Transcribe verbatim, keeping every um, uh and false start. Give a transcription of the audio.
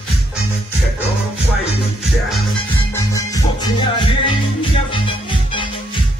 Kɛ dɔr kuay jɛ. Kuoth Nhial.